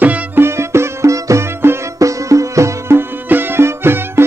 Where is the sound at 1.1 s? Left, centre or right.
Right.